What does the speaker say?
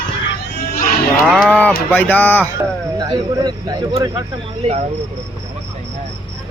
বাহ বুবাইদা।